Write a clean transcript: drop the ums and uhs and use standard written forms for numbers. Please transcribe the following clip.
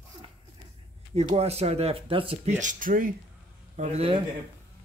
You go outside there, that's a peach tree over there.